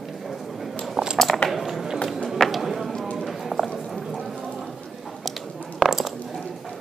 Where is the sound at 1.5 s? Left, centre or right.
Centre.